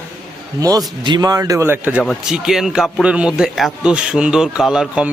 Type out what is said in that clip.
Most demandable একটা জামা, chicken কাপড়ের মধ্যে এত সুন্দর কালার।